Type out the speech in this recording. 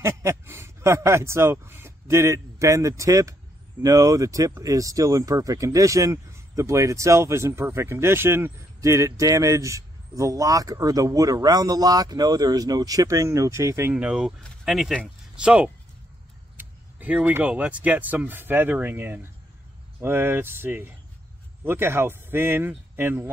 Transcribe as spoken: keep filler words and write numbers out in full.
All right, so did it bend the tip? No, the tip is still in perfect condition. The blade itself is in perfect condition. Did it damage the lock or the wood around the lock? No, there is no chipping, no chafing, no anything. So here we go. Let's get some feathering in. Let's see. Look at how thin and